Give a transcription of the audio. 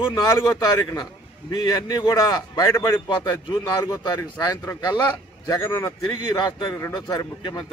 June 4వ తారీఖున మీ అన్ని కూడా బయటపడిపోతాయి. జూన్ 4వ తారీఖు సాయంత్రం కల్లా జగనన్న తిరిగి రాష్ట్రానికి రెండోసారి ముఖ్యమంత్రి.